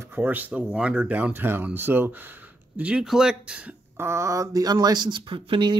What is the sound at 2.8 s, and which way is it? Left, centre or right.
Speech, centre.